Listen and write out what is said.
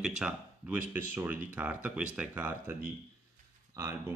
Che ha due spessori di carta, questa è carta di album.